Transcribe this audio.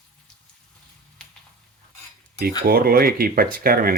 ఈ కూరలో ఇక ఈ పచ్చికారమే.